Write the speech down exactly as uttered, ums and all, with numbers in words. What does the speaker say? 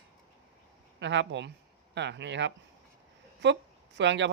นะครับผม อ่านี่ครับ ฟึบเฟืองจะ